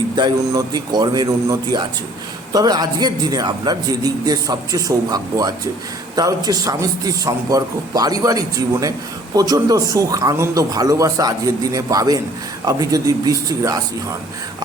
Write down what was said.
বিদ্যায় উন্নতি, কর্মের উন্নতি আছে। তবে আজকের দিনে আপনার যে দিক দিয়ে সবচেয়ে সৌভাগ্য আছে তা হচ্ছে স্বামী স্ত্রীর সম্পর্ক, পারিবারিক জীবনে প্রচণ্ড সুখ, আনন্দ, ভালোবাসা আজকের দিনে পাবেন আপনি যদি বৃশ্চিক রাশি হন।